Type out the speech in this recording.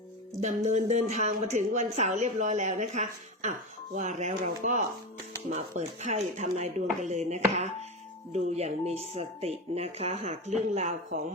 ดำเนินเดินทางมาถึงวันเสาร์เรียบร้อยแล้วนะคะอ่ะว่าแล้วเราก็มาเปิดไพ่ทำนายดวงกันเลยนะคะ ดูอย่างมีสตินะคะ หากเรื่องราวของ